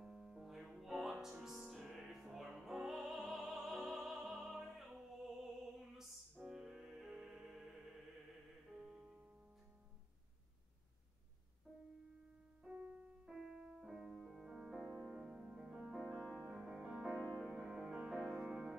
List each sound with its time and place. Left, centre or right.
0.0 s music: centre
4.6 s opera: centre
6.3 s music: centre
8.7 s music: centre
12.6 s music: centre
16.2 s music: centre
16.8 s music: centre
17.6 s music: centre